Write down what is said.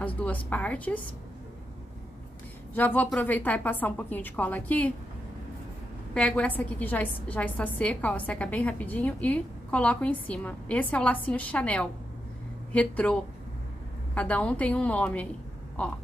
As duas partes. Já vou aproveitar e passar um pouquinho de cola aqui. Pego essa aqui que já está seca, ó, seca bem rapidinho e coloco em cima. Esse é o lacinho Chanel Retrô. Cada um tem um nome aí, ó.